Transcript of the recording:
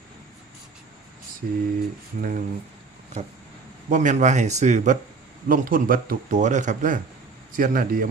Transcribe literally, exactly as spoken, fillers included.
สี่หนึ่งครับ บ่แม่นว่าให้ซื้อเบิดลงทุนเบิดทุกตัวเด้อครับเด้อเซียนนาดี